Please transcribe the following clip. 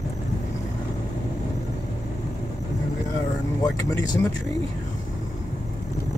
Here we are in Waikumete Cemetery.